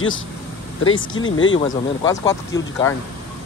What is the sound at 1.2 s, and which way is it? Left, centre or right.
Speech, left.